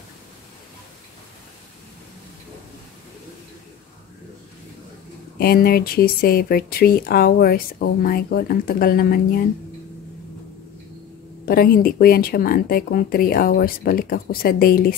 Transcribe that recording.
Energy saver, 3 hours. Oh my God, ang tagal naman yan. Parang hindi ko yan siya maantay kung 3 hours. Balik ako sa daily.